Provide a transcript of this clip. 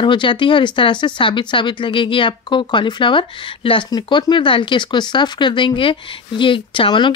हो जाती है और इस तरह से साबित साबित लगेगी आपको कॉलीफ्लावर। लास्ट में कोतमीर डाल के इसको सर्व कर देंगे। ये चावलों।